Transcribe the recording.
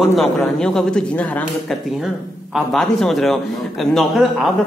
नौकरानियों का भी तो जीना हराम करती हैं। आप बात नहीं समझ रहे हो। नौकर आप।